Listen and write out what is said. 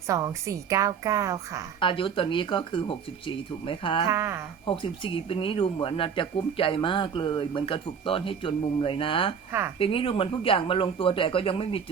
2499 ค่ะ อายุตอนนี้ก็คือ 64 ถูกไหมคะ ค่ะ 64 ปีนี้ดูเหมือนจะกุ้มใจมากเลย เหมือนกับถูกต้อนให้จนมุมเลยนะ ค่ะ ปีนี้ดูเหมือนทุกอย่างมาลงตัวแต่ก็ยังไม่มีจุด